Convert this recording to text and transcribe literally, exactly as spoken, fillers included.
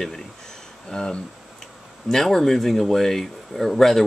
Um, now we're moving away, or rather,